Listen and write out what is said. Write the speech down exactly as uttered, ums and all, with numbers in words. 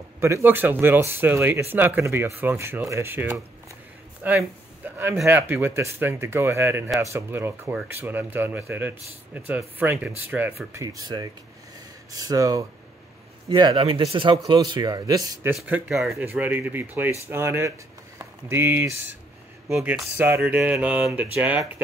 But it looks a little silly. It's not going to be a functional issue. I'm I'm happy with this thing to go ahead and have some little quirks when I'm done with it. It's it's a Frankenstrat for Pete's sake. So, yeah, I mean, this is how close we are. This, this pickguard is ready to be placed on it. These will get soldered in on the jack.